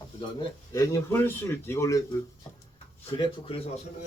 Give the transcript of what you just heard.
그 다음에 n이 홀수일 때, 이거 원래 그 그래프 그래서 막 설명.